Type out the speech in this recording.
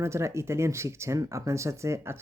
আপনারা যারা ইতালিয়ান শিখছেন, আপনাদের সাথে।